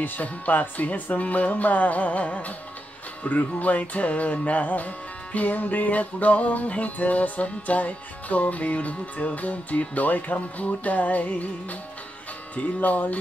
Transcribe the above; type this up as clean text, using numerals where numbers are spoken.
ฉันปากเสียเสมอมา รู้ไว้เธอนะ เพียงเรียกร้องให้เธอสนใจ ก็ไม่รู้จะเริ่มจีบโดยคำพูดใด ที่ล้อ